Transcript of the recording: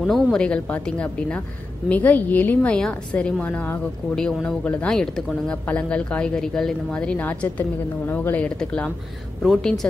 உணவு முறைகள் பார்த்திங்க அப்படின்னா மிக எளிமையாக செரிமானம் ஆகக்கூடிய உணவுகளை தான் எடுத்துக்கணுங்க. பழங்கள், காய்கறிகள் இந்த மாதிரி நார்ச்சத்து மிகுந்த உணவுகளை எடுத்துக்கலாம். புரோட்டீன்.